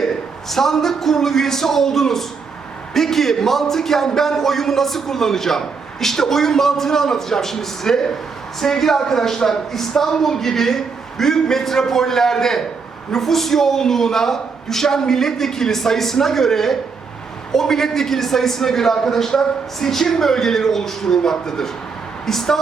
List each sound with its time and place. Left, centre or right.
0.0 s a man's voice: centre